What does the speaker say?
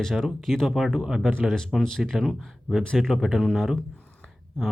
చేశారు. కీతో పాటు అభ్యర్థుల రెస్పాన్స్ షీట్లను వెబ్సైట్లో పెట్టనున్నారు.